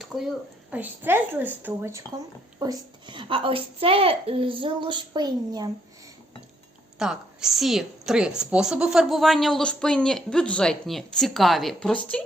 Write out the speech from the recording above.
Ось це з листочком, а ось це з лушпинням. Так, всі три способи фарбування в лушпинні бюджетні, цікаві, прості.